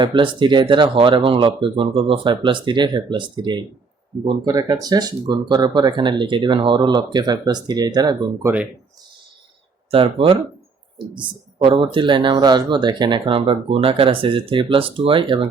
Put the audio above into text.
5 plus 3 I দ্বারা হর এবং লবকে গুণ করবো। 5 plus 3 i, 5 plus 3 i গুণ করে কাজ শেষ। গুণ করার পর এখানে লিখে দিবেন হর ও লবকে 5 প্লাস 3 I দ্বারা গুণ করে। তারপর পরবর্তী লাইনে আমরা আসবো। দেখেন, এখন আমরা গুণাকার আছে যে 3 প্লাস 2 I এবং